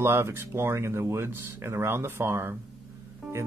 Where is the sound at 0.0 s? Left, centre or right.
Right.